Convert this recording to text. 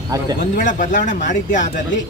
ಅಷ್ಟೇ. ಒಂದ್ ವೇಳೆ ಬದಲಾವಣೆ ಮಾಡಿದ್ದೇ ಆದಲ್ಲಿ.